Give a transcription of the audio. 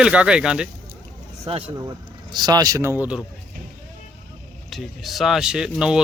काका हे कांदे? 690. 690 रुपये. ठीक आहे, 690.